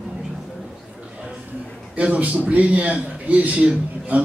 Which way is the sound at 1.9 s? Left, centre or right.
Right.